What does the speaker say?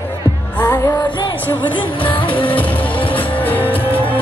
आयो रे शुभ दिन आयो।